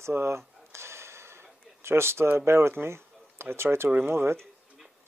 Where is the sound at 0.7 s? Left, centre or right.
Right.